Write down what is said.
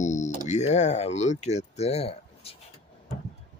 Yeah, look at that.